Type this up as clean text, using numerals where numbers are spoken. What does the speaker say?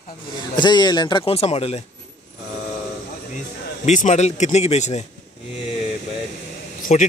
अच्छा, ये एलेंट्रा कौन सा मॉडल है? 20 मॉडल। कितने की बेच रहे हैं? ये 42।